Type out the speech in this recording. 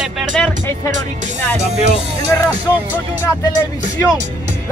De perder es ser original. Cambio. Tienes razón, soy una televisión.